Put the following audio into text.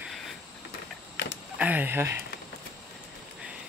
Ai hai.